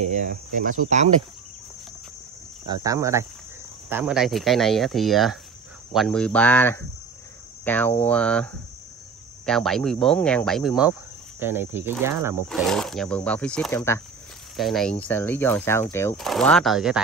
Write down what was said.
Cây mã số 8 đi. 8 ở đây. 8 ở đây thì cây này thì hoành 13, cao 74, ngang 71. Cây này thì cái giá là 1 triệu, nhà vườn bao phí ship cho chúng ta. Cây này lý do là sao 1 triệu, quá trời cái tàn.